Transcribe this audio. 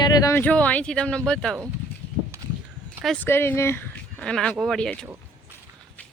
ત્યારે તમે જુઓ, અહીંથી તમને બતાવું ખાસ કરીને. અને આ ગોવાળિયા જુઓ.